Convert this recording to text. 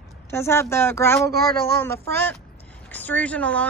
Does have the gravel guard along the front, extrusion along